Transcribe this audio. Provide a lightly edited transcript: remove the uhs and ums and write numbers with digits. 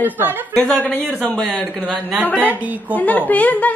ഈ ഒരു സംഭവം ഞാൻ എടുക്കുന്നത്. പേരെന്താ?